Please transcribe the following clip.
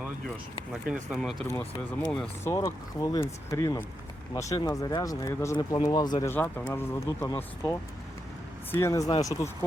Молодежь, наконец-то ми отримали своє замовлення. 40 хвилин з хріном. Машина заряджена, я навіть не планував заряджати, вона вже задута на 100. Ці я не знаю, що тут.